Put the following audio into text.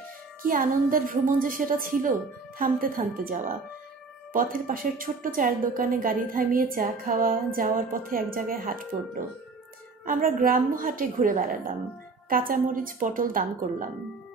কি আনন্দের ভ্রমণ যে সেটা ছিল! থামতে থামতে যাওয়া, পথের পাশের ছোট্ট চায়ের দোকানে গাড়ি থামিয়ে চা খাওয়া। যাওয়ার পথে এক জায়গায় হাট পড়ল। আমরা গ্রাম্য হাটে ঘুরে বেড়ালাম, কাঁচামরিচ পটল দাম করলাম।